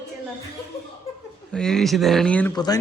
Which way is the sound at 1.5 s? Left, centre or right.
Centre.